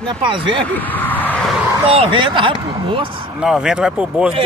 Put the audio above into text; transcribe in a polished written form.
Não é pras velhas, 90 vai pro bolso. 90 vai pro bolso.